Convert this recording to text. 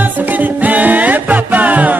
Eh, papa.